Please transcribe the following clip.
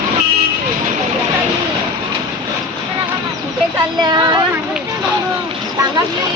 कुठे चालल्या सांगा.